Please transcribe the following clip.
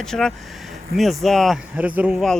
Вечора. Ми зарезервували.